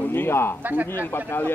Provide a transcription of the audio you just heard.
Iya. Bunyi 4 kali.